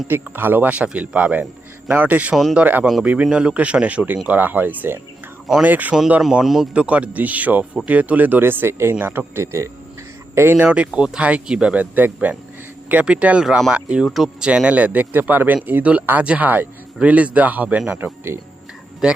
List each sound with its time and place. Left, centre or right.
0.1 s speech: right
2.3 s speech: centre
2.6 s speech: centre
6.4 s speech: centre
6.7 s speech: centre
10.7 s speech: centre
18.0 s speech: right
19.0 s speech: centre